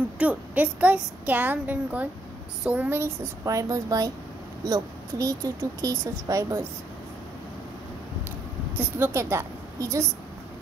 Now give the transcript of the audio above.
Dude, this guy scammed and got so many subscribers by, look, 322K subscribers. Just look at that. He just